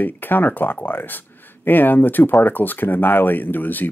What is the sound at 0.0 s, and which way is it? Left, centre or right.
Speech, left.